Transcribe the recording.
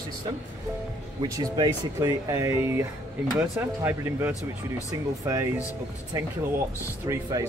System, which is basically a inverter, hybrid inverter, which we do single phase up to 10 kilowatts, three phase.